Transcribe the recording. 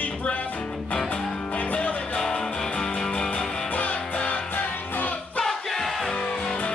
Deep breath. And here we go. 1, 2, 3, 4, fuck it!